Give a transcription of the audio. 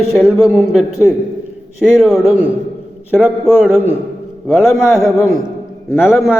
செல்வமும் பெற்று சீரோடும் சிறப்போடும் வளமாகவும் நலமாக.